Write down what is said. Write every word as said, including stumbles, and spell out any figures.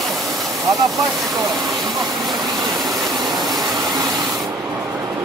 Она пластиковая, немножко не.